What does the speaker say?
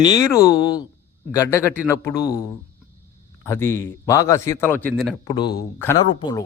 నీరు గడ్డగట్టినప్పుడు అది బాగా శీతలం చెందినప్పుడు ఘన రూపంలో.